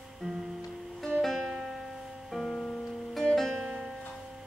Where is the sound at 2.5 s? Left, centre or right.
Left.